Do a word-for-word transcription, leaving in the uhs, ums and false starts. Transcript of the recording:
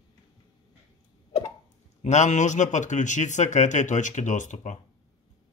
Нам нужно подключиться к этой точке доступа.